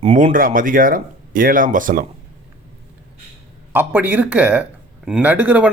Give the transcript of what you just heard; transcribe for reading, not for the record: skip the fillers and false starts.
3ஆம் அதிகாரம் 7ஆம் வசனம். அப்படி இருக்க நடுகிறவன்.